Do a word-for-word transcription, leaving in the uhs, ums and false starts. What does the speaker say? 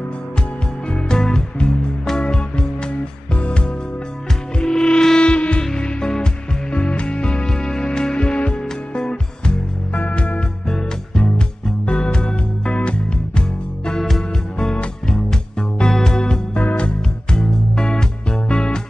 (no speech)